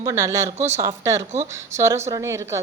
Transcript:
நல்லாயிருக்கும், சாஃப்டாக இருக்கும், சொர சொரனே இருக்காது.